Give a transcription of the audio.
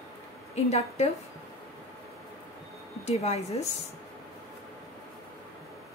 Inductive devices.